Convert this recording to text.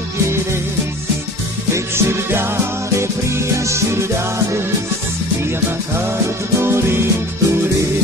Gėlės, kaip širdelė prie širdelės, vieną kart nurink turės.